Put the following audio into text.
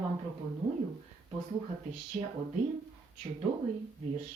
Вам пропоную послухати ще один чудовий вірш.